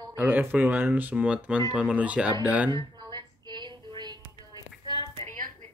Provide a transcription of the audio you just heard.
Halo everyone, semua teman-teman manusia Abdan. Knowledge gained during the lecture period with.